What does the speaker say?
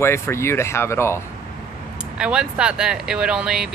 Way for you to have it all. I once thought that it would only